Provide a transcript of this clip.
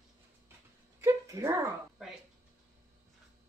Good girl. Right.